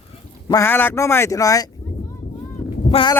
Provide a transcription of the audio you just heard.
มาหาหลักหน่อไม้ติน้อย มาหา